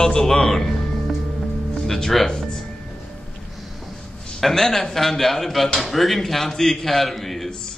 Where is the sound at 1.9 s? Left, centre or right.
Centre.